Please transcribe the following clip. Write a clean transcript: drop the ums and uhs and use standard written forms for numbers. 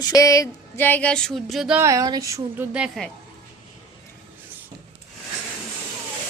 এই জায়গায় সূর্যোদয় অনেক সুন্দর দেখায়।